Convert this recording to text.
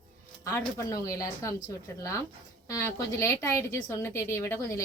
Order பண்ணவங்க எல்லாருக்கும் அமுச்சு விட்டுடலாம். கொஞ்சம் லேட் ஆகிடுச்சு, சொன்ன தேதியை விட கொஞ்சம்.